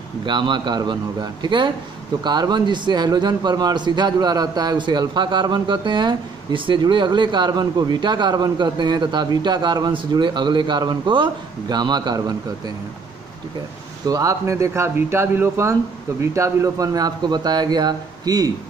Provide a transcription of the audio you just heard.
Gamma carbon होगा। ठीक है, तो कार्बन जिससे हैलोजन परमाणु सीधा जुड़ा रहता है उसे अल्फा कार्बन कहते हैं, इससे जुड़े अगले कार्बन को बीटा कार्बन कहते हैं तथा बीटा कार्बन से जुड़े अगले कार्बन को गामा कार्बन कहते हैं। ठीक है, तो आपने देखा बीटा विलोपन। तो बीटा विलोपन में आपको बताया गया कि